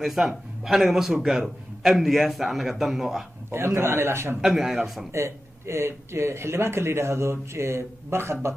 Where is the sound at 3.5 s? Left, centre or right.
Right.